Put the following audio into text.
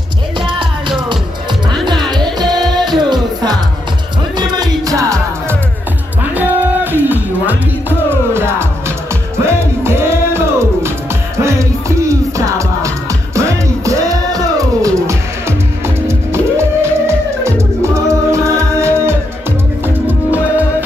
Elalo, Anaeledosa, Onemaita, Wanobi, Wandikola, Welidebo, Welisisaba, Welidebo.